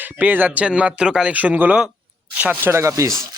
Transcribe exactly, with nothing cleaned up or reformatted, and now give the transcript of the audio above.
পেয়ে যাচ্ছেন মাত্র কালেকশনগুলো সাতশো টাকা পিস।